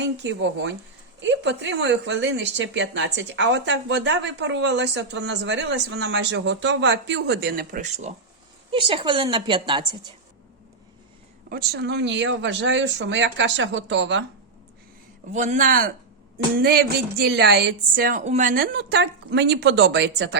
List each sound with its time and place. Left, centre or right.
0.0 s a woman's voice: right
8.7 s a woman's voice: right
11.4 s a woman's voice: right
15.3 s a woman's voice: right